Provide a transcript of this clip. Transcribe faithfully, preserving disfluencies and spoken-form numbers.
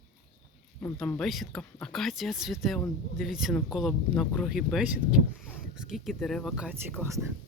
Вон там бесідка, акація цвіте, вон, дивіться, навколо навкруги бесідки. Скільки дерев акації класних.